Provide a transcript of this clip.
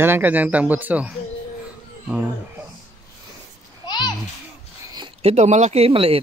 Yan ang kanyang tambutso. Oh. Ito, malaki, maliit.